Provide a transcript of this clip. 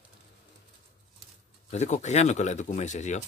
Berarti kokean lho kalau tuku meses ya.